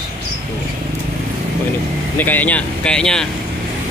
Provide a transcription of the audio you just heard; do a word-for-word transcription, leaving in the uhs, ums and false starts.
Tuh. Oh, ini ini kayaknya kayaknya.